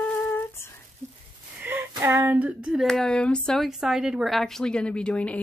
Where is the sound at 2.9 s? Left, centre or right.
Centre.